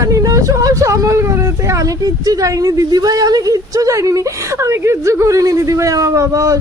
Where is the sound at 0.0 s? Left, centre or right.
Right.